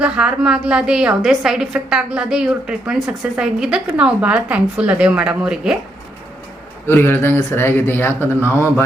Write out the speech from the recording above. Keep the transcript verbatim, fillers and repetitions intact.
Harm ಆಗ್ಲಾದೆ, ಯಾವುದೇ side effect ಆಗ್ಲಾದೆ ಇವ್ರ treatment success ಆಗಿದ್ದಕ್ಕೆ ನಾವು ಭಾಳ ಥ್ಯಾಂಕ್ಫುಲ್ ಅದೇವು ಮೇಡಮ್ ಅವರಿಗೆ. ಇವ್ರು ಹೇಳ್ದಂಗೆ ಸರಿಯಾಗಿದೆ. ಯಾಕಂದ್ರೆ ನಾವು.